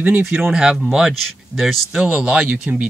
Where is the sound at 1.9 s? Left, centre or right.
Centre.